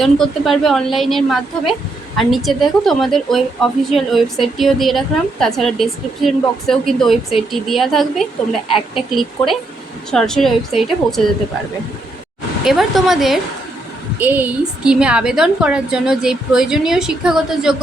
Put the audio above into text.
করতে পারবে অনলাইনের মাধ্যমে। আর নিচে দেখো, তোমাদের অফিসিয়াল ওয়েবসাইটটিও দিয়ে রাখলাম। তাছাড়া ডেসক্রিপশন বক্সেও কিন্তু ওয়েবসাইটটি দেওয়া থাকবে, তোমরা একটা ক্লিক করে সরাসরি ওয়েবসাইটে পৌঁছে যেতে পারবে। এবার তোমাদের এই স্কিমে আবেদন করার জন্য যে প্রয়োজনীয় শিক্ষাগত যোগ্যতা।